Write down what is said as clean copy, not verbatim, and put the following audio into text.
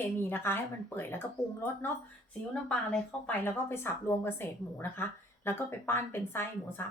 มีนะคะ ให้มันเปื่อยแล้วก็ปรุงรสเนาะซีอิ๊วน้ำปลาอะไรเข้าไปแล้วก็ไปสับรวมกับเศษหมูนะคะ แล้วก็ไปปั้นเป็นไส้หมูสับ